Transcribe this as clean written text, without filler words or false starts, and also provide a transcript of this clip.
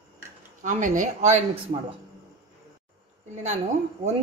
ಆಮೇಲೆ oil mix ಮಾಡುವ. ಇಲ್ಲಿ ನಾನು 1